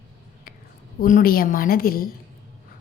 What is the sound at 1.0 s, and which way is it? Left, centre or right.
A woman's voice, left.